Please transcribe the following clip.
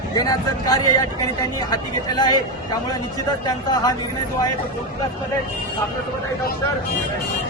देण्याचं कार्य या ठिकाणी त्यांनी हाती घेतलेलं आहे. त्यामुळे निश्चितच त्यांचा हा निर्णय जो आहे तो कौतुकास्पद आहे. आपल्यासोबत आहे डॉक्टर.